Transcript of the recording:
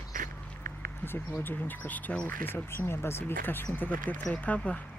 Gdzie było 9 kościołów, jest olbrzymia bazylika świętego Piotra i Pawła.